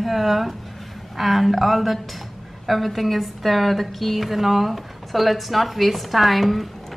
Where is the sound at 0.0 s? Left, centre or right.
Centre.